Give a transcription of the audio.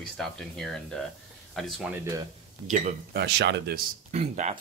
We stopped in here and I just wanted to give a shot of this bathroom.